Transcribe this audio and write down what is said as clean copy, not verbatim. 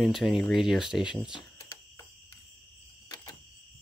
Into any radio stations.